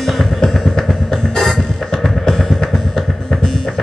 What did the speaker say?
(no speech)